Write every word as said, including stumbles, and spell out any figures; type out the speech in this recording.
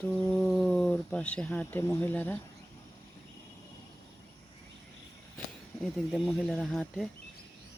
চতুর্পাশে হাঁটে মহিলারা, এদিক দিয়ে মহিলারা হাঁটে।